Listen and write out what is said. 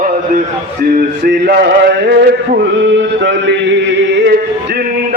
সিলসিলায়ে Fultali. Zinda.